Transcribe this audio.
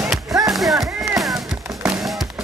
Clap your hands.